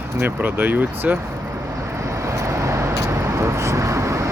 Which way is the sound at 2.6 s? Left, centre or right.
Right.